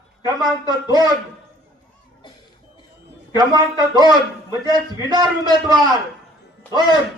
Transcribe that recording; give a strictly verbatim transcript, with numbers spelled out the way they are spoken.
क्रमांक दोन, क्रमांक दोन म्हणजेच विनर उमेदवार दोन.